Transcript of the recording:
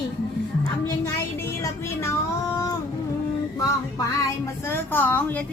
ทำยังไงดีล่ะพี่น้อง ป้องปายมาซื้อของยาย